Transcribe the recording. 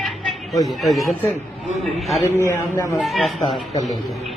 ওই যে শুনছেন? আরে নিয়ে আপনি আমার রাস্তা আটকালেন।